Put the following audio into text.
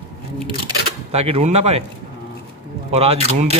ताकि ढूंढ ना पाए। और आज ढूंढ दिया।